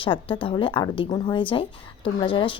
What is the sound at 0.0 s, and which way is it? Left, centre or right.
Speech, centre.